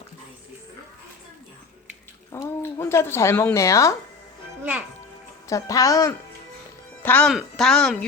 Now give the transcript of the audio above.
혼자도 잘 먹네요. 네. 자, 다음, 다음, 다음.